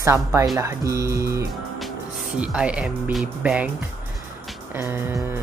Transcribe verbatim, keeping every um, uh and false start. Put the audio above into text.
Sampailah di C I M B Bank. Uh,